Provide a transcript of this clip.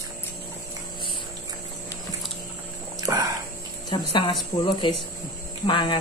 Jam 9.30, guys. Mangan.